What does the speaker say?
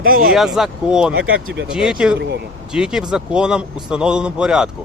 Є Да ладно. Закон. А как тебе тогда по-другому? Тільки в законом установленому порядку.